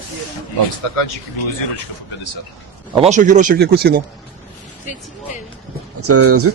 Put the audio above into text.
І стаканчики білозірочка по 50. А ваш огірочок яку ціну? 30 гривень. Це звідки?